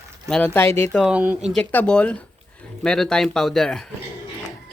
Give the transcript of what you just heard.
Meron tayo ditong injectable, meron tayong powder.